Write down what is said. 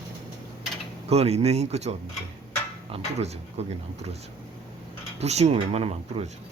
그건 있는 힘껏 조으면 돼. 안 부러져. 거기는 안 부러져. 부싱은 웬만하면 안 부러져.